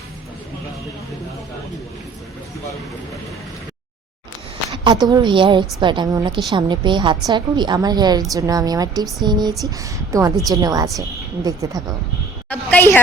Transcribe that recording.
এত বড় hair expert, আমি ওনাকে সামনে পেয়ে হাতছাড়া করি? আমার হেয়ারের জন্য আমি আমার টিপস নিয়ে নিয়েছি, তোমাদের জন্যও আছে, দেখতে থাকো। सबका ही।